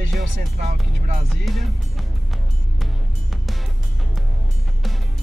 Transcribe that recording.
Região central aqui de Brasília.